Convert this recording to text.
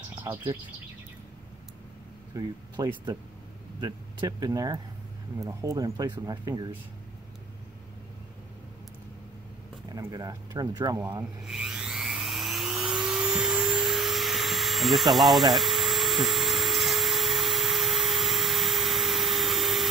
Object. So you place the tip in there. I'm going to hold it in place with my fingers, and I'm going to turn the Dremel on and just allow that to